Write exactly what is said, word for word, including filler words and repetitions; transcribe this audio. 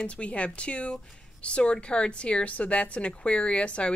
We have two sword cards here, so that's an Aquarius. I